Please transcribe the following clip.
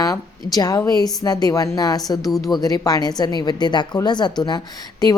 ज्या वेळेस ना देवांना असं दूध वगैरे पाण्याचा नैवेद्य दाखवला जातो ना, तेव्हा.